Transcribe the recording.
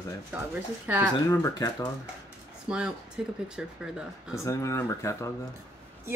Dog versus cat. Does anyone remember Cat Dog? Smile. Take a picture for the. Does anyone remember Cat Dog though?